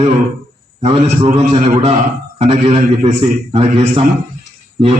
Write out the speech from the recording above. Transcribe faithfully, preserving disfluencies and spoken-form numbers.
Awareness programmes అయినా కూడా conduct చేయడానికి చెప్పేసి కండక్ట్ చేస్తాము. మీ.